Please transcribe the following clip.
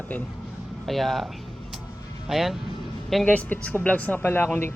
Natin. Kaya ayan. Yan guys, Pitsco Vlogs nga pala kung di